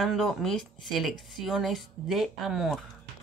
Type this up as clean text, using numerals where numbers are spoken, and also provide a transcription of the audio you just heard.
Mis selecciones de amor.